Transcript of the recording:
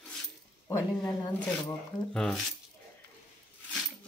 ಒಲೆ ಮೇಲೆ ಹಂಚಿಡ್ಬೇಕು. ಹಾಂ.